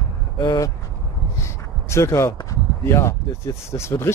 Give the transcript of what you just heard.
Circa, ja, das wird richtig.